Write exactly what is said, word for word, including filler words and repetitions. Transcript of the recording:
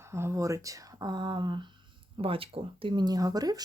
Говорить: а, батьку, ти мені говорив,